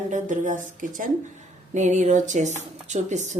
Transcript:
Durga's kitchen. నేను ఈరోజు చూపిస్తుంది.